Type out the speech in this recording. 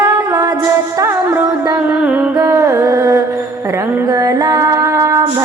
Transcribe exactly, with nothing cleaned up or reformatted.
वाजता मृदंग रंगला.